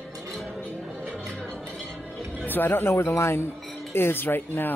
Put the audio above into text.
So I don't know where the line is right now.